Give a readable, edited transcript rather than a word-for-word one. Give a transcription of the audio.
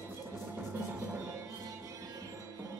(no speech)